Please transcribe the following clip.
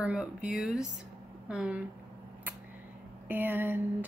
Remote views. And